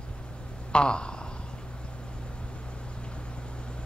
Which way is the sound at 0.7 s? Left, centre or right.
Left.